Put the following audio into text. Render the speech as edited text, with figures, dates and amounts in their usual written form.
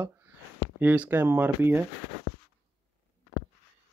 ये इसका MRP है।